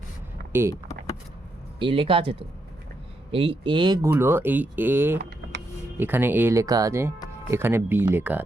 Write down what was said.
এ, এ লেখা আছে তো, এই এগুলো, এই এ, এখানে এ লেখা আছে, এখানে বি লেখা আছে।